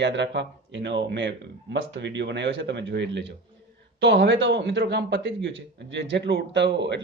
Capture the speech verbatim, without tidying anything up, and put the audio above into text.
યાદ રાખવા, એનો મેં મસ્ત વિડીયો બનાવ્યો છે, તમે જોઈ જ લેજો. તો હવે તો મિત્રો કામ પતી જ ગયું છે, જેટલું ઉડતા.